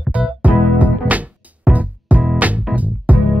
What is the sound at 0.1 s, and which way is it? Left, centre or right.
Music, right.